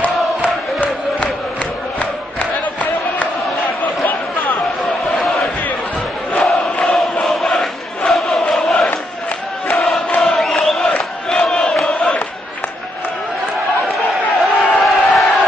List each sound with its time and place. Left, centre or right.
2.3 s chant: left
5.1 s crowd: centre
8.1 s chant: centre
10.1 s crowd: centre
14.4 s crowd: centre